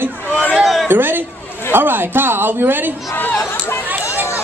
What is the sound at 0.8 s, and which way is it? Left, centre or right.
A woman's voice, right.